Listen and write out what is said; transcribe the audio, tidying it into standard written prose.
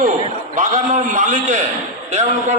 বাগানৰ মালিকে তেওঁলোকৰ।